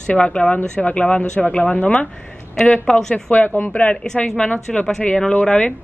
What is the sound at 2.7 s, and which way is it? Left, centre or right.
Speech, centre.